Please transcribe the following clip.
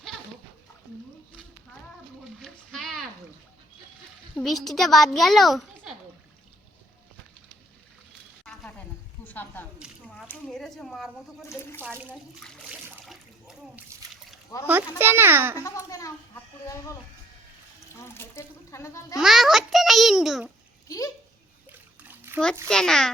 বৃষ্টিটা বাদ গেল। কাটে না, খুব সাবধান। মা তো মেরেছে, মার মতো করে দেখি পারি নাকি। হচ্ছে না। ঠান্ডা জল দে না, হাত পুড়ে যাবে বলো। হ্যাঁ, একটু ঠান্ডা জল দে। মা, হচ্ছে না কিন্তু। কি? হচ্ছে না।